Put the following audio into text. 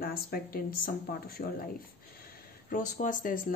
aspect in some part of your life. Rose quartz, there's